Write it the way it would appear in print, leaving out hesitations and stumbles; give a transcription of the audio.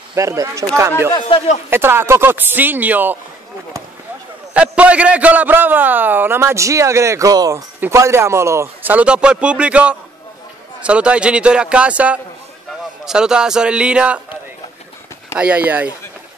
Verde, c'è un cambio. E tra Cocozzigno. E poi Greco la prova, una magia Greco. Inquadriamolo. Saluta un po' il pubblico. Saluta i genitori a casa. Saluta la sorellina. Ai ai ai.